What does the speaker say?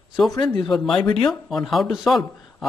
So friends, this was my video on how to solve a